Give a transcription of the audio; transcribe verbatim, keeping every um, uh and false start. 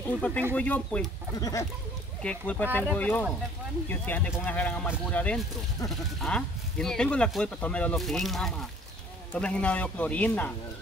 Culpa tengo yo, pues? ¿Qué culpa tengo yo? Que usted ande con esa gran amargura adentro. ¿Ah? Yo no tengo la culpa. Tome Dolofin, mamá. Tome clorina.